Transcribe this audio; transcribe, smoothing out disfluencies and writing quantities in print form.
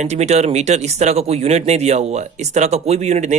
Centimetre, metre, इस तरह का कोई यूनिट नहीं दिया हुआ है, इस तरह का कोई भी यूनिट नहीं।